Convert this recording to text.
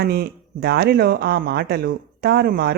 అని దారిలో ఆ మాటలు తారుమారు.